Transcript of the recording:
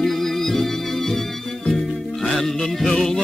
And until